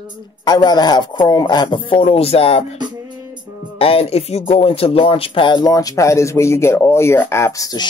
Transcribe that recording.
I'd rather have Chrome. I have a Photos app. And if you go into Launchpad, Launchpad is where you get all your apps to